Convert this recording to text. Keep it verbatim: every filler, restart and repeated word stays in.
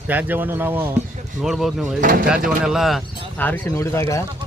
ತ್ಯಾಜ್ಯವನ್ನು ನಾವು ನೋಡ್ಬೋದು. ನೀವು ಈ ತ್ಯಾಜ್ಯವನ್ನೆಲ್ಲ ಆರಿಸಿ ನೋಡಿದಾಗ.